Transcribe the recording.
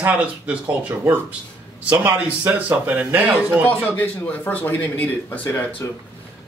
How this culture works. Somebody said something, and now it's on The false you. allegation. First of all, he didn't even need it. Let's say that too.